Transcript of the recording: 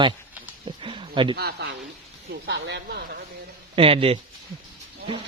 ถ้าสั่งถูกสั่งแลนมาหาแม่ แม่นดิ